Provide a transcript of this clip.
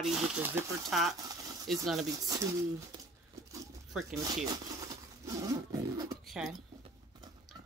With the zipper top is going to be too freaking cute. Okay.